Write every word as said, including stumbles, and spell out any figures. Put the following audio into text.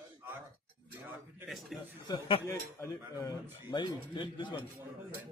Sir, yeah, I, uh, my taste this one.